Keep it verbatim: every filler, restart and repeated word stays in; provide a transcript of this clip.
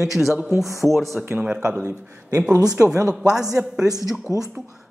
Utilizado com força aqui no Mercado Livre. Tem produtos que eu vendo quase a preço de custo.